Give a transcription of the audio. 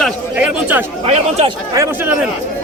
1150, 1150, 1150 জানেন।